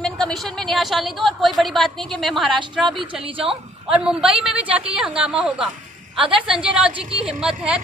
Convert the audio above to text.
Commission में नेहा शालिनी दूं और कोई बड़ी बात नहीं कि मैं महाराष्ट्र भी चली जाऊं और मुंबई में भी जाके ये हंगामा होगा। अगर संजय राउत जी की हिम्मत है।